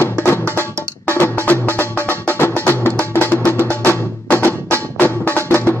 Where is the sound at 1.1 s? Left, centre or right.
Left.